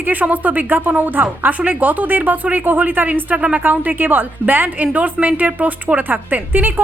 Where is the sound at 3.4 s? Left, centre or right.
Right.